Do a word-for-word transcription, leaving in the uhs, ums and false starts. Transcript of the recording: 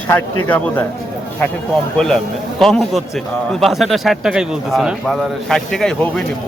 ষাট টাকা বোধ হয়, ষাটের কম করলাম না। কমও করছে, কিন্তু বাজারটা ষাট টাকাই বলতেছে না? বাজারে ষাট টাকাই হবে নি।